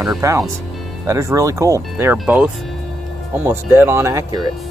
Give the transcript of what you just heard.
Pounds. That is really cool. They are both almost dead on accurate.